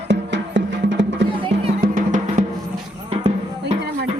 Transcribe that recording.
ওইখানে মাটি।